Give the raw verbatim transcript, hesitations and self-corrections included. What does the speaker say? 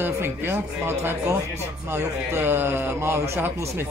Flinke. Vi har trent godt. Vi har gjort, vi har jo ikke hatt noe smitte.